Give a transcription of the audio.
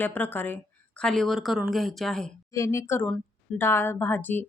प्रकारे खालीवर करून घ्यायचे आहे, जेणेकरून डाळ भाजी.